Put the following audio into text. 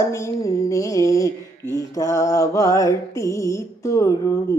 നിന്നെ ഇതാ വാഴ്ത്തി തൊഴുന്നു.